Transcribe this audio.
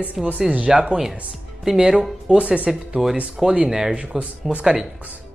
Que vocês já conhecem. Primeiro, os receptores colinérgicos muscarínicos.